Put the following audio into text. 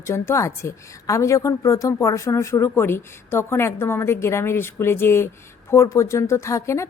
পর্যন্ত আছে। আমি যখন প্রথম পড়াশোনা শুরু করি তখন একদম আমাদের গ্রামের স্কুলে যে 4 পর্যন্ত থাকে না।